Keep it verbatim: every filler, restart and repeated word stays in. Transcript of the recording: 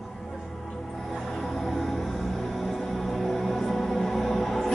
(no speech)